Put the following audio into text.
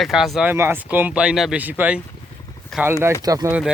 কাজ হয়, মাছ কম পাই না বেশি পাই। খালটা একটু আপনারা।